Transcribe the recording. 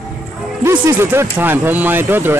This is the third time for my daughter.